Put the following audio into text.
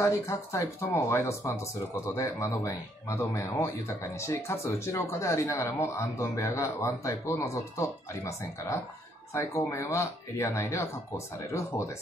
り各タイプともワイドスパンとすることで窓面を豊かにし、かつ内廊下でありながらも行灯部屋がワンタイプを除くとありませんから、採光面はエリア内では確保される方です。